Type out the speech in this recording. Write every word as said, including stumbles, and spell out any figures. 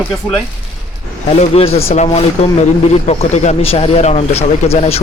মুখে ফুলাই। Hello viewers, আসসালামু আলাইকুম। মেরিন বিডির পক্ষ থেকে আমি শাহরিয়ার অনন্ত সবাইকে জানাই।